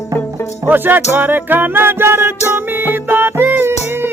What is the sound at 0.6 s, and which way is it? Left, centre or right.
Music, right.